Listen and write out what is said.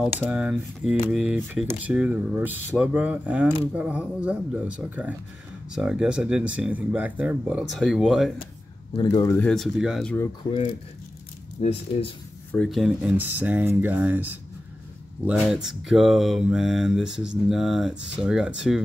Meltan, Eevee, Pikachu, the reverse Slowbro, and we've got a Holo Zapdos. Okay, so I guess I didn't see anything back there, but I'll tell you what, we're gonna go over the hits with you guys real quick. This is freaking insane, guys. Let's go, man. This is nuts. So we got two